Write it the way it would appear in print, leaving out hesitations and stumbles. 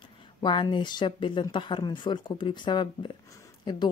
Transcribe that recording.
وعن الشاب اللي انتحر من فوق الكوبري بسبب الضغوط.